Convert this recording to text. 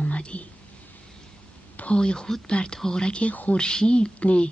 آمدی. پای خود بر تارک خورشید نه.